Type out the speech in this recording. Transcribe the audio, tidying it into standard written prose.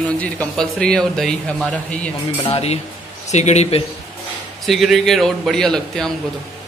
कलौंजी compulsory है और दही हमारा ही है, मम्मी बना रही है सिगड़ी पे। सिगड़ी के रोट बढ़िया लगते हैं हमको तो।